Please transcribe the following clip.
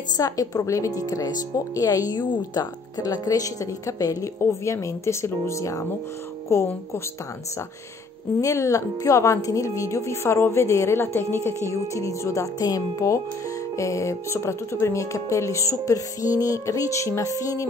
E problemi di crespo e aiuta la crescita dei capelli, ovviamente se lo usiamo con costanza. Più avanti nel video vi farò vedere la tecnica che io utilizzo da tempo, soprattutto per i miei capelli super fini, ricci ma fini.